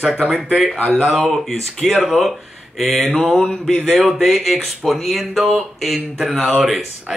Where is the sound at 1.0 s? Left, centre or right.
Centre.